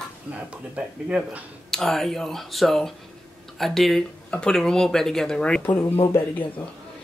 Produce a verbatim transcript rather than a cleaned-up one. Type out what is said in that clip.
Now I put it back together. Alright, y'all. So I did it. I put the remote back together, right? I put the remote back together.